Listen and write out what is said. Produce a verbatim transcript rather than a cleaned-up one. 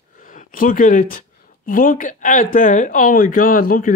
Look at it. Look at that. Oh my God, look at it.